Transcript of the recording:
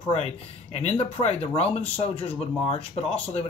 Parade. And in the parade, the Roman soldiers would march, but also they would